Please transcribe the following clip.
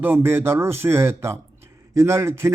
메달을 수여했다. 이날.